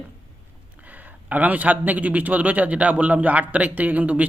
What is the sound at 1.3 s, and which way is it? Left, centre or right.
A man's voice, right.